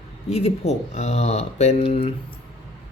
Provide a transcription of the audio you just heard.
26เป็น